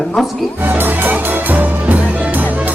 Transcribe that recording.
Noski.